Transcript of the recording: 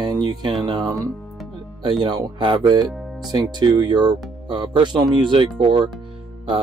And you can, you know, have it sync to your personal music or